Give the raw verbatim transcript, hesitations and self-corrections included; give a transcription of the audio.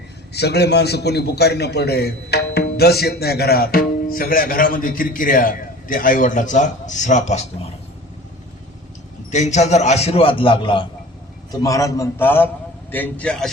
सगळे माणसं कोणी बुकारी न पडे, दस येत नाही घरात, सगळ्या घरामध्ये किरकिऱ्या, ते आईवडिलाचा श्राप असतो महाराज. त्यांचा जर आशीर्वाद लागला तर महाराज म्हणतात त्यांच्या.